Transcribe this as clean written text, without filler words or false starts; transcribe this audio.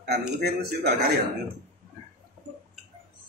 Ăn ú thêm xíu đảo trả điểm.